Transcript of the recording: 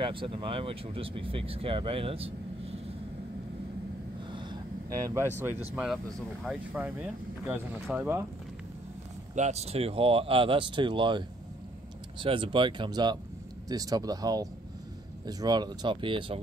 Straps at the moment, which will just be fixed carabiners, and basically just made up this little H-frame here. It goes in the tow bar. That's too high, that's too low. So as the boat comes up, this top of the hull is right at the top here, so I've